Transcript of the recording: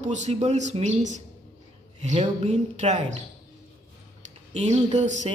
Possible means have been tried. In the